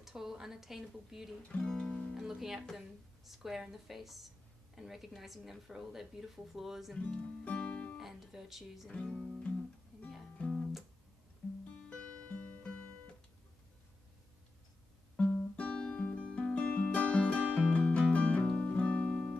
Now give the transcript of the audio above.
Tall, unattainable beauty, and looking at them square in the face and recognizing them for all their beautiful flaws and virtues and yeah.